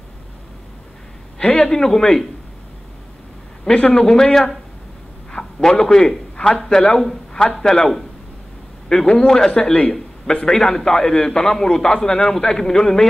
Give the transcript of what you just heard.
هي دي النجومية، مش النجومية. بقول لكم إيه، حتى لو الجمهور اساء ليا، بس بعيد عن التنمر والتعصب، لأن أنا متأكد مليون المية.